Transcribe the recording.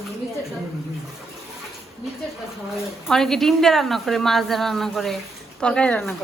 অনেকে ডিম দিয়ে রান্না করে, মাছ দিয়ে রান্না করে, তরকারি রান্না করে।